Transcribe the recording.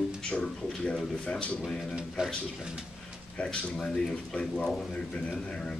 Sort of pulled together defensively, and then Pex and Lindy have played well when they've been in there, and.